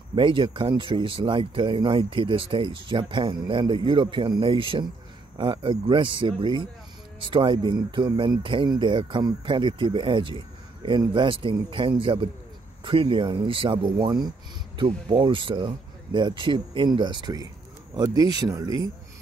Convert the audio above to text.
Major countries like the United States, Japan, and the European nation are aggressively striving to maintain their competitive edge, investing tens of trillions of won to bolster their chip industry. Additionally,